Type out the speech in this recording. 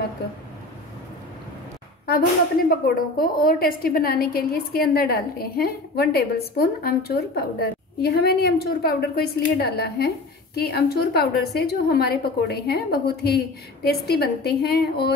नमक। अब हम अपने पकौड़ों को और टेस्टी बनाने के लिए इसके अंदर डाल रहे हैं 1 टेबलस्पून अमचूर पाउडर। यह मैंने अमचूर पाउडर को इसलिए डाला है कि अमचूर पाउडर से जो हमारे पकौड़े हैं बहुत ही टेस्टी बनते हैं और।